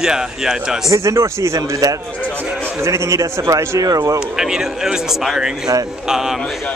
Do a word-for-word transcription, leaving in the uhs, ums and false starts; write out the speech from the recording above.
Yeah, yeah, it does. His indoor season, did that? Does anything he does surprise you, or what? I mean, it, it was inspiring. Right. Um,